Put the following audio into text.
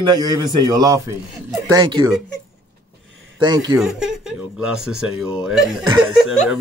That you're even saying, you're laughing. Thank you. Thank you. Your glasses and your everything.